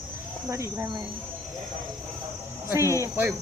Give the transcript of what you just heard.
ลดอีกได้ไหม สี่ ไม่